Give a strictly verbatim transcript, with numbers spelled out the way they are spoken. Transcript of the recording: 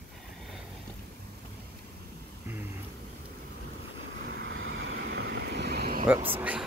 Whoops.